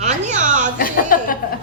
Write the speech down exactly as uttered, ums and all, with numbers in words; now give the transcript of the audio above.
아니야, 아직.